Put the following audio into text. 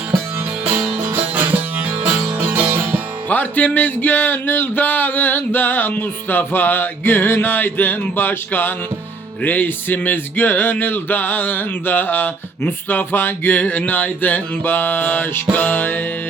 Partimiz gönül dağında, Mustafa Günaydın Başkan. Reisimiz gönül dağında, Mustafa Günaydın Başkan.